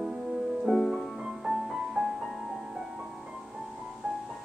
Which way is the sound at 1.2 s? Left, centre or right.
Centre.